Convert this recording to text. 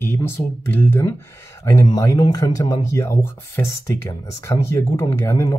Ebenso bilden. Eine Meinung könnte man hier auch festigen. Es kann hier gut und gerne noch